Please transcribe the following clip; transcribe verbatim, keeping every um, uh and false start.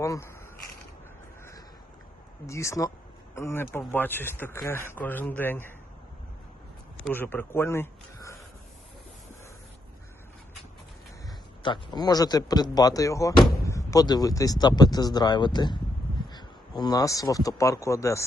Дійсно не побачиш таке кожен день. Дуже прикольний. Так, можете придбати його, подивитись та потестдрайвити у нас в автопарку Одеса.